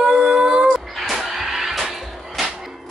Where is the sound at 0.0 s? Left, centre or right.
Centre.